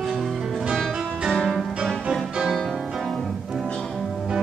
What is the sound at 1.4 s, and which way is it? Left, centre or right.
Music, centre.